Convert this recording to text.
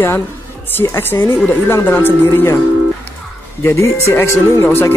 Si X-nya ini udah hilang dengan sendirinya. Jadi si X ini nggak usah.